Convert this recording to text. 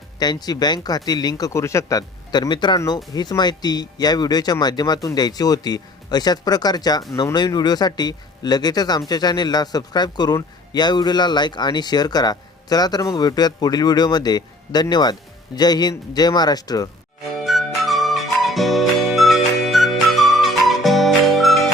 त्यांची बँक खाती लिंक करू शकतात. तर मित्रांनो, हीच माहिती या व्हिडिओच्या माध्यमातून द्यायची होती. अशाच प्रकारच्या नवनवीन व्हिडिओसाठी लगेचच आमच्या चॅनेलला सबस्क्राईब करून या व्हिडिओला लाईक आणि शेअर करा. चला तर मग भेटूयात पुढील व्हिडिओमध्ये. धन्यवाद. जय हिंद, जय महाराष्ट्र.